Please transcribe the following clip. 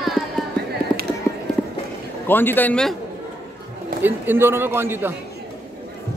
कौन जीता इनमें? इन दोनों में कौन जीता?